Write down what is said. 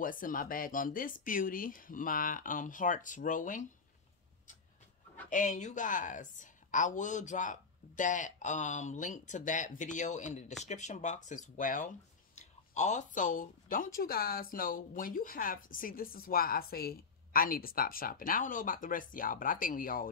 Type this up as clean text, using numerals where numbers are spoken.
What's in my bag on this beauty, my Hartz Rowing. And you guys, I will drop that link to that video in the description box as well. Also, don't you guys know when you have, see, this is why I say I need to stop shopping. I don't know about the rest of y'all, but I think we all